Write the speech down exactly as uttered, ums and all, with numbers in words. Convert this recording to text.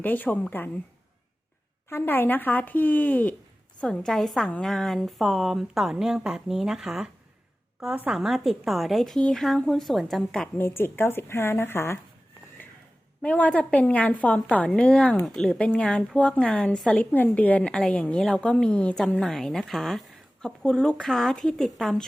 ได้ชมกัน ท่านใดนะคะที่สนใจสั่งงานฟอร์มต่อเนื่องแบบนี้นะคะ ก็สามารถติดต่อได้ที่ห้างหุ้นส่วนจำกัดเมจิก เก้าสิบห้า นะคะ ไม่ว่าจะเป็นงานฟอร์มต่อเนื่อง หรือเป็นงานพวกงานสลิปเงินเดือนอะไรอย่างนี้เราก็มีจำหน่ายนะคะ ขอบคุณลูกค้าที่ติดตาม